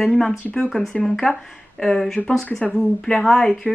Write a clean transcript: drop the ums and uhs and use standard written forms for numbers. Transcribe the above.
Anime un petit peu comme c'est mon cas, je pense que ça vous plaira et que